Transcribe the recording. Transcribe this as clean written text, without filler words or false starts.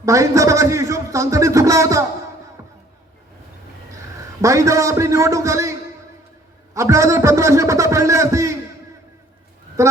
भाईंचा बघाशी हिशोब सांगताना चुकला होता. भाई, जेव्हा आपली निवडणूक झाली, आपल्याला जर 1500 मतं पडली असती तर.